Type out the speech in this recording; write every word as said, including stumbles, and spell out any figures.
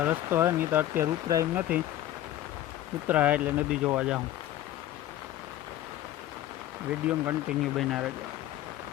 રસ્તો હોય ને તો અત્યારે ઉતરાય એમ નથી, ઉતરાય એટલે નદી જોવા જાઉં. વીડિયો કન્ટિન્યુ બન્યા રહેજો.